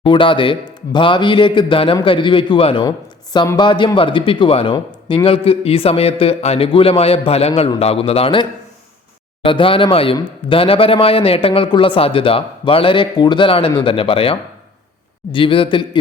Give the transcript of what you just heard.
കൂടാതെ ഭാവിയിലേക്ക് ധനം കരുതി വയ്ക്കുവാനോ സമ്പാദ്യം വർദ്ധിപ്പിക്കുവാനോ നിങ്ങൾക്ക് ഈ സമയത്ത് അനുകൂലമായ ഫലങ്ങൾ ഉണ്ടാകുന്നതാണ്. പ്രധാനമായും ധനപരമായ നേട്ടങ്ങൾക്കുള്ള സാധ്യത വളരെ കൂടുതലാണെന്ന് തന്നെ പറയാം. ജീവിതത്തിൽ.